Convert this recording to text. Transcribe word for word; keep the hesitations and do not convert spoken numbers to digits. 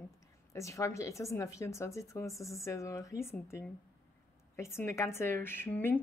Also ich frage mich echt, was in der vierundzwanzig drin ist. Das ist ja so ein Riesending. Vielleicht so eine ganze Schmink-